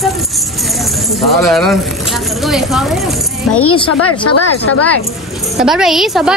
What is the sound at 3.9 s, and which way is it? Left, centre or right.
Speech, left.